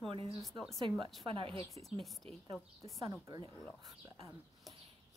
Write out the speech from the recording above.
Mornings it's not so much fun out here because it's misty. The sun will burn it all off. But.